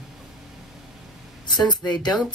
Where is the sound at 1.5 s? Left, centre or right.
Left.